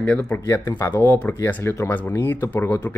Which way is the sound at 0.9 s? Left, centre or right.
Left.